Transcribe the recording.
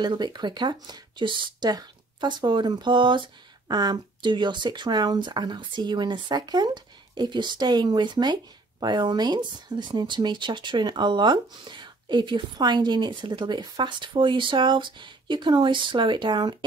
A little bit quicker, just fast forward and pause and do your 6 rounds, and I'll see you in a second. If you're staying with me, by all means, listening to me chattering along. If you're finding it's a little bit fast for yourselves, you can always slow it down.